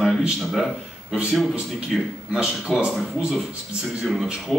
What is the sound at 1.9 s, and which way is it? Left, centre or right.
Speech, centre.